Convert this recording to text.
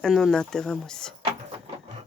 А ну нате вам ось.